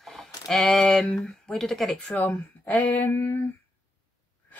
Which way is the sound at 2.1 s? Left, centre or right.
Left.